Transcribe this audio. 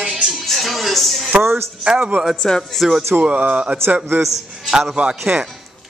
First ever attempt to attempt this out of our camp.